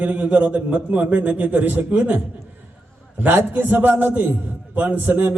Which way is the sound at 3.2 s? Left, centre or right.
Right.